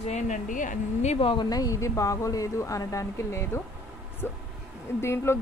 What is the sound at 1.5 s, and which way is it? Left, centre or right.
A woman's voice, left.